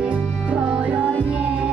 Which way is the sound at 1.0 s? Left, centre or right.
Left.